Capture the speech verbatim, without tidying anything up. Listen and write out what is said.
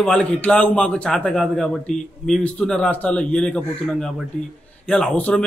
వాళ్ళకి ఎట్లాగూ మాకు చేత కాదు కాబట్టి మేము ఇస్తున్న రాష్ట్రాల్లో ఇయ్యలేకపోతున్నాం కాబట్టి ఇలా అవసరమే.